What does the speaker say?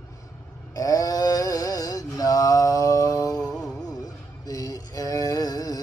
And now the end.